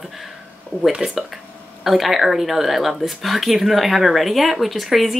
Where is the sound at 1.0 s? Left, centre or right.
Right.